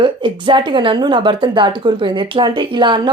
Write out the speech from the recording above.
ఎగ్జాక్ట్గా నన్ను నా భర్తను దాటుకొని పోయింది. ఎట్లా అంటే ఇలా అన్న.